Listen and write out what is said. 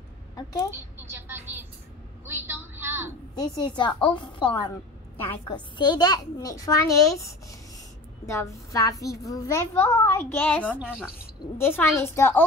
Okay. In Japanese, we don't have. This is the old form. I could say that. Next one is the Vavivuvevo, I guess. Don't have. This one is the old.